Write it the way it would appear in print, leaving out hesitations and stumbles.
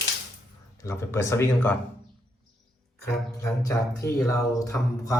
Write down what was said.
เราไปเปิดสวิตช์กันก่อน ครับหลังจากที่เราทำความ